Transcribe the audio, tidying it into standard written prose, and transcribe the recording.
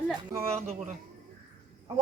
വേറെന്തോ കൂടെ.